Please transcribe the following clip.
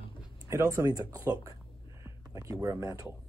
It also means a cloak, like you wear a mantle.